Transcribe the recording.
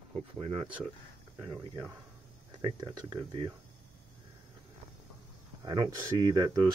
Hopefully not so. There we go. I think that's a good view. I don't see that those